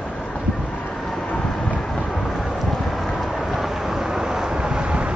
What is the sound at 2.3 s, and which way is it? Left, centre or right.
Vehicle, centre.